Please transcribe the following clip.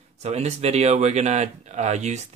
So in this video, we're gonna use